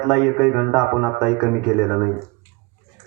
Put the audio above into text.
एकही घंटा आपण आत्ताही कमी केलेला नाही.